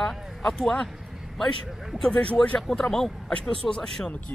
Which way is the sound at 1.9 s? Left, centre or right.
Centre.